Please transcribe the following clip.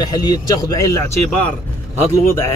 المحلية تاخذ بعين الاعتبار هذا الوضع.